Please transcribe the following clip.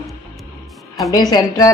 அப்படியே சென்டராக.